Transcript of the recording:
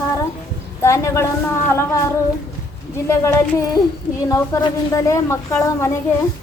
ಆಹಾರ ಧಾನ್ಯಗಳನ್ನು ಹಲವಾರು ಜಿಲ್ಲೆಗಳಲ್ಲಿ ಈ ನೌಕರರಿಂದಲೇ ಮಕ್ಕಳ ಮನೆಗೆ.